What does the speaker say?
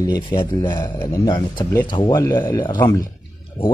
في هذا النوع من التبليط هو الرمل.